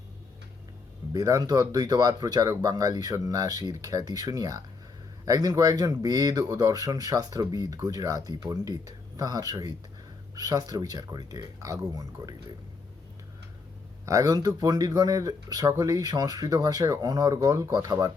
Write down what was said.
বেদান্ত অদ্বৈতবাদ প্রচারক বাঙালি সন্ন্যাসীর খ্যাতি শুনিয়া একদিন কয়েকজন বেদ ও দর্শন শাস্ত্রবিদ গুজরাতি পণ্ডিত তাহার সহিত শাস্ত্র বিচার করিতে আগমন করিলেন। আগন্তুক পণ্ডিতগণের সকলেই সংস্কৃত ভাষায় অনর্গল কথাবার্তা।